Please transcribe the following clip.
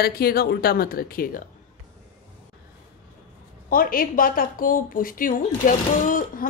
रखिएगा, उल्टा मत रखिएगा। और एक बात आपको पूछती हूँ, जब हम